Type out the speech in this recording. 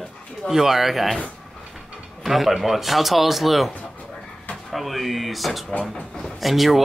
You are, okay. Not by much. How tall is Lou? Probably 6'1". And you're